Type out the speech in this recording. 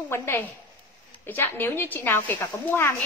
Vấn đề. Được chưa? Nếu như chị nào kể cả có mua hàng.